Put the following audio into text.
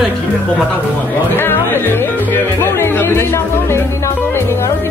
ဒီပေါ်မှာတောက်တော့ အဲ့ဟုတ်တယ်လေ။မဟုတ်လေနေနောက်ဆုံးလေနေနောက်ဆုံးလေနေငါတို့။